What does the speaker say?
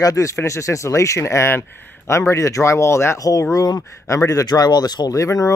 Gotta do is finish this installation and I'm ready to drywall that whole room. I'm ready to drywall this whole living room.